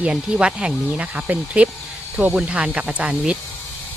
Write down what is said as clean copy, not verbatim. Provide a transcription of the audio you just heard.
ยนที่วัดแห่งนี้นะคะ เป็นทริปทัวร์บุญทานกับอาจารย์วิทย์